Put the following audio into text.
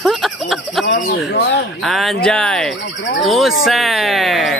Anjay. Usai.